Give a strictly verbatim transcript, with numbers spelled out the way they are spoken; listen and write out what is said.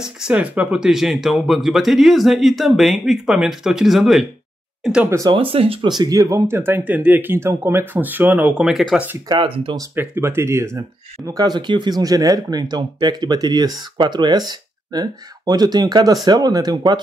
Que serve para proteger então o banco de baterias, né, e também o equipamento que está utilizando ele. Então, pessoal, antes da gente prosseguir, vamos tentar entender aqui então como é que funciona ou como é que é classificado então os packs de baterias, né? No caso aqui eu fiz um genérico, né, então pack de baterias quatro S, né, onde eu tenho cada célula, né, tenho quatro